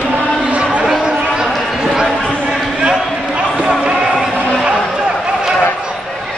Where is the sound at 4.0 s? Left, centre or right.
Centre.